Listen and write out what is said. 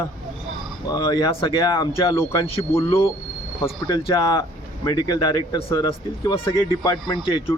ह्या सगळ्या आमच्या लोकांशी बोललो, हॉस्पिटलच्या medical director sir असतील किंवा सगळे डिपार्टमेंटचे HOD.